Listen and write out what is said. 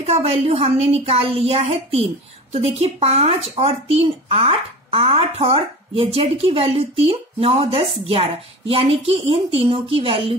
का वैल्यू हमने निकाल लिया है 3। तो देखिए 5 और 3 8, 8 और ये z की वैल्यू 3, 9, 10, 11, यानी कि इन तीनों की वैल्यू।